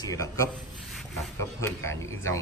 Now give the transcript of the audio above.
Đẳng cấp hơn cả những dòng.